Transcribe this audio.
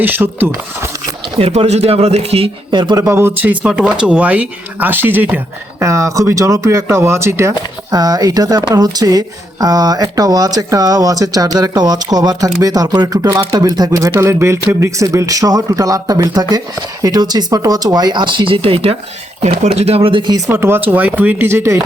Y70। এরপরে যদি আমরা দেখি, এরপরে পাবো হচ্ছে smart watch Y80, যেটা খুবই জনপ্রিয় একটা ওয়াচ। এটাতে আপনার হচ্ছে একটা ওয়াচ, একটা ওয়াচের চার্জার, একটা ওয়াচ কভার থাকবে। তারপরে টোটাল 8টা বেল্ট থাকবে, মেটালের বেল্ট, ফেব্রিক্সের বেল্ট সহ টোটাল 8টা বেল্ট থাকে। এটা হচ্ছে smart watch Y80 যেটা এটা। এরপরে যদি আমরা দেখি smart watch Y20 যেটা, এটা।